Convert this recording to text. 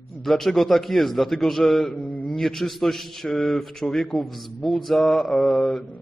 Dlaczego tak jest? Dlatego, że nieczystość w człowieku wzbudza